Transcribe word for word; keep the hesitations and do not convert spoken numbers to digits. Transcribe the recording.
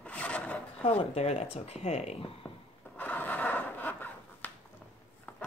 color there, that's okay.